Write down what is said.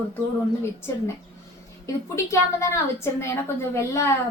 ஒரு தோடு ஒன்று வச்சுருந்தேன். இது பிடிக்காம தான் நான் வச்சுருந்தேன். ஏன்னா கொஞ்சம் வெள்ளை.